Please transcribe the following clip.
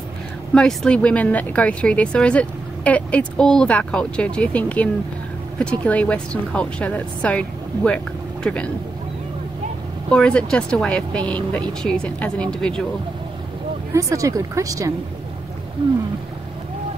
Mostly women that go through this, or is it's all of our culture, do you think, in particularly Western culture that's so work driven? Or is it just a way of being that you choose as an individual? That's such a good question.